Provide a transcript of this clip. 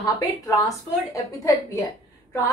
यहाँ पे transferred epithet भी है।